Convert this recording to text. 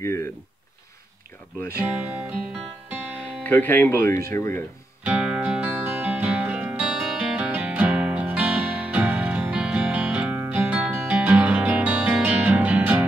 Good. God bless you. Cocaine Blues, here we go.